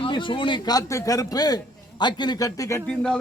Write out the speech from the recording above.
சூனி காத்து கருப்பு அக்கினி கட்டி கட்டியிருந்தாலும்.